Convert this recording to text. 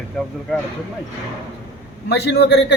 त्याबद्दल काय अडचण नाही. मशीन वगैरे.